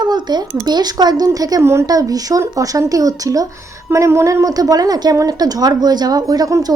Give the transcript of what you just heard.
বলতে বেশ কয়েকদিন থেকে মনটা ভীষণ অশান্তি হচ্ছিল, মানে মনের মধ্যে বলে না কেমন একটা ঝড় বয়ে যাওয়া, ওই রকম।